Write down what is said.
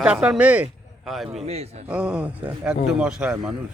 এটা আপনার মেয়ে? হ্যাঁ, মেয়ে। ও আচ্ছা। একদম অসহায় মানুষ।